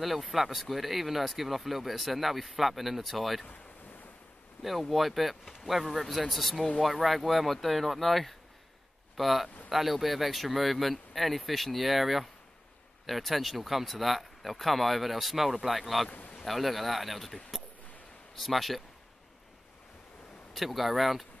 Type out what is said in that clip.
The little flapper squid, even though it's giving off a little bit of scent, that'll be flapping in the tide. Little white bit, whether it represents a small white ragworm, I do not know. But that little bit of extra movement, any fish in the area, their attention will come to that. They'll come over, they'll smell the black lug, they'll look at that and they'll just be smash it. Tip will go around.